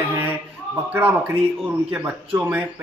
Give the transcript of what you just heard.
हैं बकरा बकरी और उनके बच्चों में।